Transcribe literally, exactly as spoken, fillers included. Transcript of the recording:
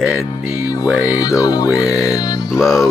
Any way the wind blows.